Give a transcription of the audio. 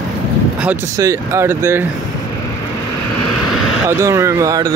How to say arder? I don't remember arder.